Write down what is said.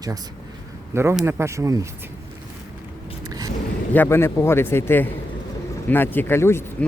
Час. Дорога на першому місці. Я би не погодився йти на ті калюжі. Ну,